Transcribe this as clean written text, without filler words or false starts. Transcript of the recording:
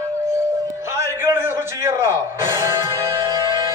ఆ విగ్రహాన్ని తీసుకొచ్చి ఇయ్యర్రా.